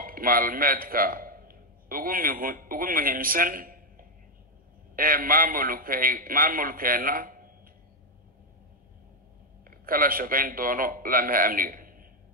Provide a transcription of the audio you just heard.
Maalmeedka ugu muhiimsan ee maamulkeenna kala shaqayn doono laamaha amniga.